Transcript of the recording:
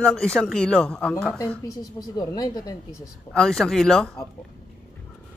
Ng isang kilo? Mga 10 pieces po siguro. 9 to 10 pieces po. Ang isang kilo? Opo.